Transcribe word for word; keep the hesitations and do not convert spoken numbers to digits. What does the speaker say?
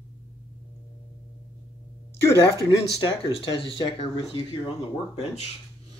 Good afternoon, Stackers. Tazzy Stacker with you here on the workbench.